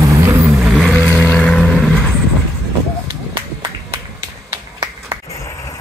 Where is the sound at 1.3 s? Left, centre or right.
Centre.